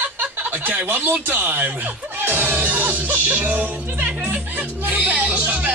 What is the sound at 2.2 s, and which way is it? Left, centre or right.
Music, right.